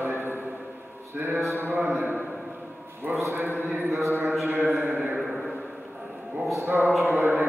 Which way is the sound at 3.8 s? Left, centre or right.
Right.